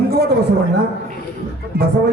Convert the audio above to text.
ಲಿಂಗವಾದ Basavanna. Basava.